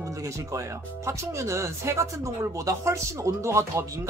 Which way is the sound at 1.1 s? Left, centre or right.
Right.